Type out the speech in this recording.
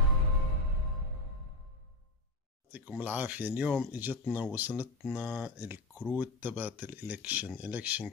يعطيكم العافية. اليوم اجتنا وصلتنا الكروت تبعت ال election.